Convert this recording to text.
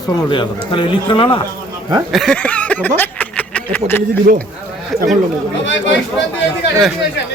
তাহলে লিখতো না না। হ্যাঁ, কত? 45 দিব এখন।